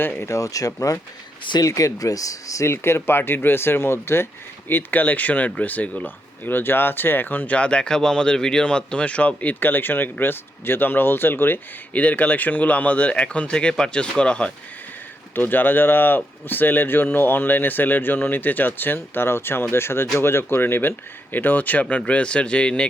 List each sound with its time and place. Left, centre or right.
0.0 s speech: left
0.3 s speech: left
2.7 s speech: left
4.7 s speech: left
15.4 s speech: left